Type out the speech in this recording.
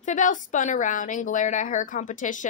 Fabelle spun around and glared at her competition.